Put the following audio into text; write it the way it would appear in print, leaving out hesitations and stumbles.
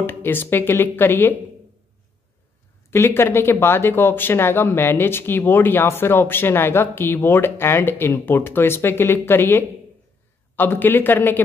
इस पे क्लिक करिए। क्लिक करने के बाद एक ऑप्शन आएगा मैनेज कीबोर्ड या फिर ऑप्शन आएगा keyboard and input, तो इस पे क्लिक करिए। अब क्लिक करने के